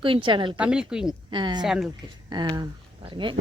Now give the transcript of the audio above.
Queen சேனலுக்கு. Tamil queen சேனலுக்கு. பாருங்க.